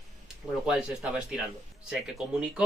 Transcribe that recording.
Con lo cual se estaba estirando. Sé que comunicó.